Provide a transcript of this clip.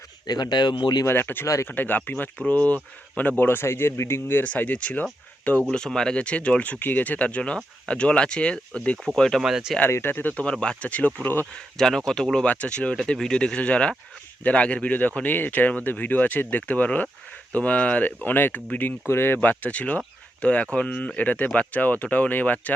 এখানটায় মলি মাছ একটা ছিল, আর এখানটায় গাপ্পি মাছ পুরো মানে বড় সাইজের ব্রিডিংয়ের সাইজের ছিল। তো ওগুলো সব মারা গেছে, জল শুকিয়ে গেছে তার জন্য। আর জল আছে, দেখবো কয়টা মাছ আছে। আর এটাতে তো তোমার বাচ্চা ছিল পুরো, জানো কতগুলো বাচ্চা ছিল এটাতে, ভিডিও দেখেছো যারা যারা আগের ভিডিও দেখোনি, চ্যানেলের মধ্যে ভিডিও আছে দেখতে পারো। তোমার অনেক ব্রিডিং করে বাচ্চা ছিল। তো এখন এটাতে বাচ্চা অতটাও নেই বাচ্চা।